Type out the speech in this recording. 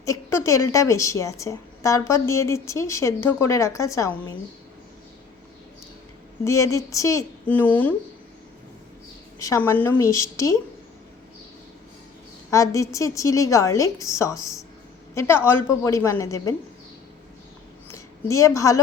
একটু তেলটা বেশি আছে। তারপর দিয়ে দিচ্ছি সেদ্ধ করে রাখা চাউমিন, দিয়ে দিচ্ছি নুন, সামান্য মিষ্টি, আর দিচ্ছি chilli garlic sauce. এটা অল্প পরিমাণে দেবেন। দিয়ে ভালো।